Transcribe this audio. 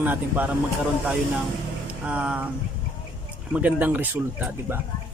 Natin para magkaroon tayo ng magandang resulta, di ba?